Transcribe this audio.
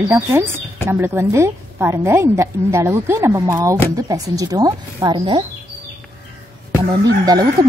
இதுதான் ஃப்ரெண்ட்ஸ், நம்மளுக்கு வந்து பாருங்கள், இந்த அளவுக்கு நம்ம மாவு வந்து பிசைஞ்சிட்டோம். பாருங்கள், நம்ம வந்து இந்த அளவுக்கு.